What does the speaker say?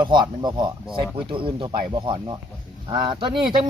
ฮอดแม่นบ่พ่อ ใส่ปุ๋ยตัวอื่นทั่วไปบ่ฮอดเนาะ ตอนนี้จัก